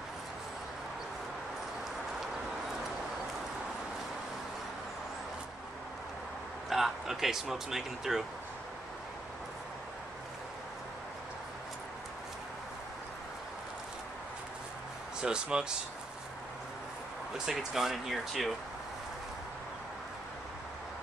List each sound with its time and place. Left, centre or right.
6.7 s speech: centre
15.2 s speech: centre
17.5 s speech: centre